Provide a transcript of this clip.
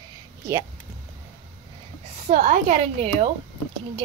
Yeah. So I got a new, can you get